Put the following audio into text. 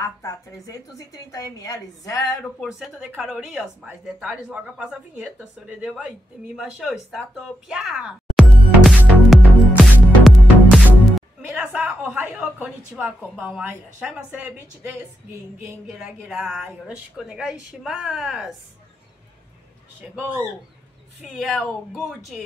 Lata 330 ml, 0% de calorias. Mais detalhes logo após a vinheta. それでは行ってみましょう。スタートピャー。皆さんおはよう、こんにちは、こんばんは、いらっしゃいませ。ビーチです。ギンギンゲラゲラ、よろしくお願いします。Chegou Fiel Good.